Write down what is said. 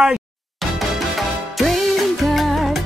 Trading card.